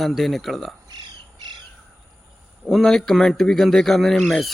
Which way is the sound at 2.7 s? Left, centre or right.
Centre.